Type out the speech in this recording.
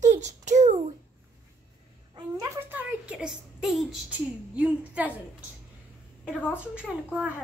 Stage 2! I never thought I'd get a stage 2 Unfezant. It evolves from Tranquill.